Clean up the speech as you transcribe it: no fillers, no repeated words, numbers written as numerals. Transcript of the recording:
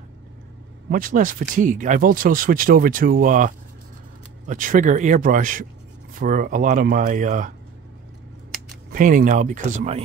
Much less fatigue. I've also switched over to a trigger airbrush for a lot of my painting now because of my